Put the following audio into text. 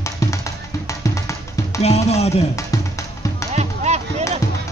کیا بات ہے۔